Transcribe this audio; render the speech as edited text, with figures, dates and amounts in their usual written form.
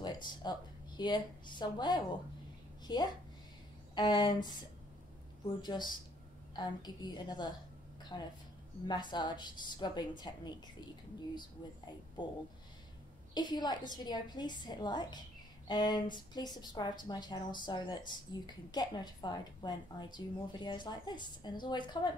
It up here somewhere or here, and we'll just give you another kind of massage scrubbing technique that you can use with a ball. If you like this video, please hit like and please subscribe to my channel so that you can get notified when I do more videos like this. And as always, comment.